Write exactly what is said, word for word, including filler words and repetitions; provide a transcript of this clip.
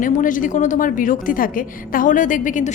মনে যদি কোনো তোমার বিরক্তি থাকে, তাহলেও দেখবে কিন্তু।